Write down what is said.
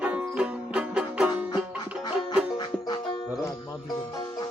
ধরো।